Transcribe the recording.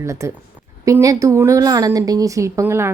ഉള്ളത്. പിന്നെ തൂണുകളാണെന്നുണ്ടെങ്കിൽ ശില്പങ്ങളാണ്.